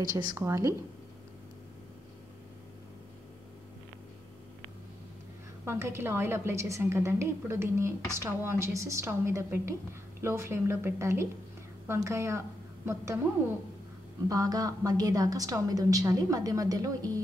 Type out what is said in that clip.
చేసుకోవాలి. వంకాయకి ఇలా oil apply చేసాం కదండి. ఇప్పుడు దీన్ని స్టవ్ ఆన్ చేసి స్టవ్ మీద పెట్టి లో ఫ్లేమ్లో పెట్టాలి. వంకాయ మొత్తము బాగా మగ్గేదాకా స్టవ్ మీద ఉంచాలి. మధ్య మధ్యలో ఈ